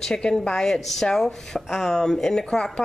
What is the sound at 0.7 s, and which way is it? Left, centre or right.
Speech, centre.